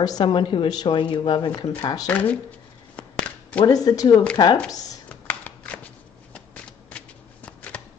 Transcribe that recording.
Or someone who is showing you love and compassion. What is the Two of Cups?